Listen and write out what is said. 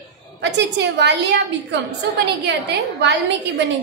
પછી છે વાલિયા બીકમ. શું બની ગયા તે? વાલ્મીકી બની.